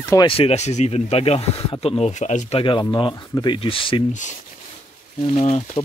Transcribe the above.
I'd probably say this is even bigger. I don't know if it is bigger or not. Maybe it just seems. You know, probably.